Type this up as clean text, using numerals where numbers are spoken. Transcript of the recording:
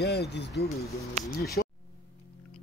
Yeah, this do you show.